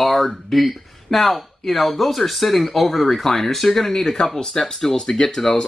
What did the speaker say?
Are deep. Now, you know, those are sitting over the recliners, so you're going to need a couple step stools to get to those.